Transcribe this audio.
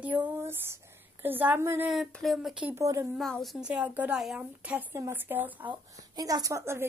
Videos, because I'm going to play on my keyboard and mouse and see how good I am, testing my skills out. I think that's what the